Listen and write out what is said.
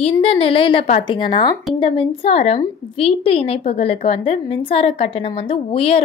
இந்த நிலையில பார்த்தீங்கன்னா இந்த மின்சாரம் வீட்டு இணைப்புகளுக்கு வந்து மின்சார கட்டணம் வந்து உயரும்.